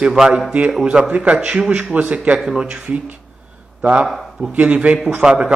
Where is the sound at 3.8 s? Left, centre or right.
Right.